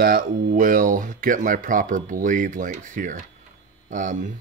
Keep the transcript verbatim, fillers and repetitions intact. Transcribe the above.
That will get my proper blade length here. Um,